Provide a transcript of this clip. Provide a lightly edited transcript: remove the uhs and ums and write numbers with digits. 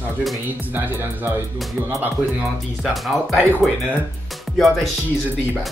然后就每一只拿起来这样子稍微用一用，然后把灰尘用到地上，然后待会呢又要再吸一次地板。